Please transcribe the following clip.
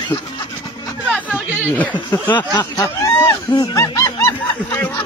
Come on, Phil, get in here.